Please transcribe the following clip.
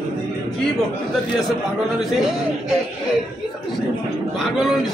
কি বক্তৃতা দি আছে, পাগলৰ নিচিনা, পাগলৰ নিচিনা।